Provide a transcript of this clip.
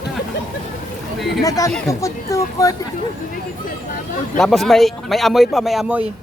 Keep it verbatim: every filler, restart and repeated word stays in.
Nagantukod-tukod. Tapos may may amoy pa, may amoy.